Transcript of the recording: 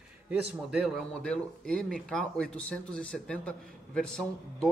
Esse modelo é o modelo MK870 versão